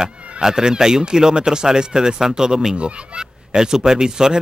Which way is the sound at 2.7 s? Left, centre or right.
Right.